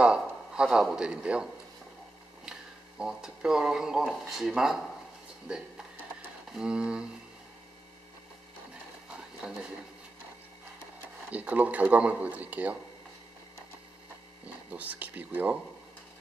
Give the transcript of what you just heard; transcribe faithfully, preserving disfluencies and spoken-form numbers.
하가 모델인데요. 어, 특별한 건 없지만, 네. 음, 네. 아, 이런 얘기를. 예, 글러브 결과물 보여드릴게요. 예, no skip이고요.